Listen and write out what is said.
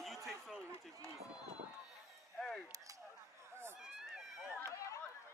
You take some, he takes you. Hey.